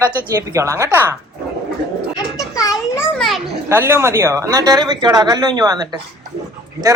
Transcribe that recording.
അച്ഛൻ ചെയ്യിപ്പിക്കോളാം കേട്ടാ. കല്ലു മതിയോ? എന്നാ ടെറി വെക്കോടാ, കല്ലു ഇഞ്ഞു വന്നിട്ട്.